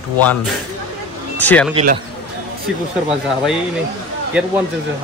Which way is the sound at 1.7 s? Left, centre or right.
Centre.